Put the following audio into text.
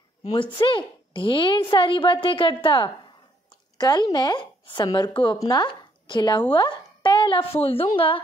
मुझसे ढेर सारी बातें करता। कल मैं समर को अपना खिला हुआ पहला फूल दूंगा।